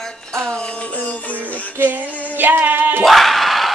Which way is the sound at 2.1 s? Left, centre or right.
Left.